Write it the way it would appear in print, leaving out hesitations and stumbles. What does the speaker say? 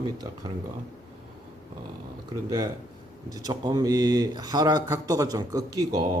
있다 하는 거. 그런데 이제 조금 이 하락 각도가 좀 꺾이고.